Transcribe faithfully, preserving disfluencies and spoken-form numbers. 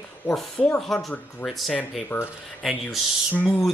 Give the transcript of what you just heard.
or four hundred grit sandpaper and you smooth